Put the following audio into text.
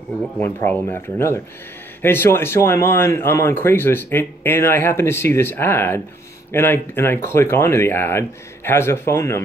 One problem after another. And so I'm on Craigslist, and I happen to see this ad, and I click onto the ad, has a phone number.